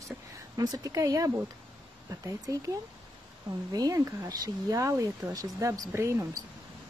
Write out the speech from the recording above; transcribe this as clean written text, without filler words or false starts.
Mums ir tikai jābūt pateicīgiem un vienkārši jālieto šis dabas brīnums.